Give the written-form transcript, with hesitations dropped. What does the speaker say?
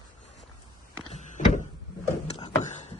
Так.